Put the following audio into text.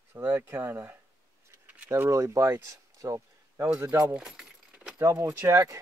So that really bites. So that was a double check.